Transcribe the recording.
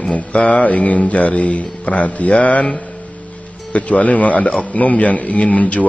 Muka, ingin cari perhatian, kecuali memang ada oknum yang ingin menjual.